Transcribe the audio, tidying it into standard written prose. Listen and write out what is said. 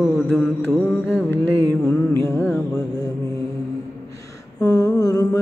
போதும் தூங்கவில்லை உன் ஞாபகமே. ஒரு.